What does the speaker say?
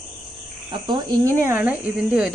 അപ്പോൾ ഇങ്ങനെയാണ് ഇതിന്റെ ഒരു